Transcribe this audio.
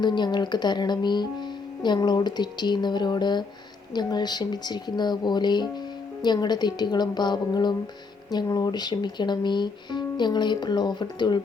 ഞങ്ങൾക്ക് തരണമേ. ഞങ്ങളോട് തെറ്റ് ചെയ്യുന്നവരോട് ഞങ്ങൾ ക്ഷമിച്ചിരിക്കുന്നത് പോലെ ഞങ്ങളുടെ തെറ്റുകളും പാപങ്ങളും ഞങ്ങളോട് ക്ഷമിക്കണമേ. ഞങ്ങളെ പ്രലോഭനത്തിൽ.